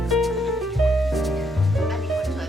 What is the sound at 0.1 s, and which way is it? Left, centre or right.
Music, centre.